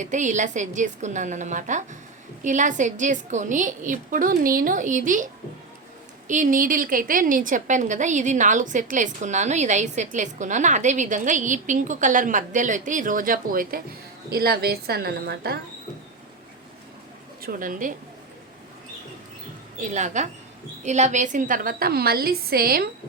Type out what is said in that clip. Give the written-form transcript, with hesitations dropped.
అయితే ఇలా సెట్ చేసుకున్నాను అనమాట. ఇలా సెట్ చేసుకొని ఇప్పుడు నేను ఇది ఈ నీడిల్కి అయితే నేను చెప్పాను కదా, ఇది 4 సెట్లు వేసుకున్నాను, ఇది 5 సెట్లు వేసుకున్నాను. అదేవిధంగా ఈ పింక్ కలర్ మధ్యలో అయితే ఈ రోజా పువ్వు అయితే ఇలా వేసాను అనమాట. చూడండి, ఇలాగా ఇలా వేసిన తర్వాత మళ్ళీ సేమ్.